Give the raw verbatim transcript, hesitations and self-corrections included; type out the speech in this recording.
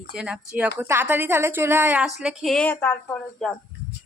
নিচে নামছি এখন, তাড়াতাড়ি তাহলে চলে আয়, আসলে খেয়ে তারপরে যাব।